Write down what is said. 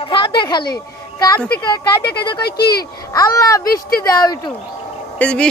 কাঁদে খালি, কাঁদতে কাঁদে কাঁদে কই কি আল্লাহ বৃষ্টি দাও একটু।